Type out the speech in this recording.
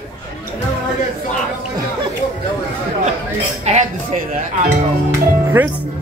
I never heard that song like that before, but that was amazing. I had to say that. Chris.